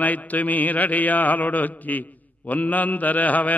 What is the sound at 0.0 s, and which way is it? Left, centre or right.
Mantra, left.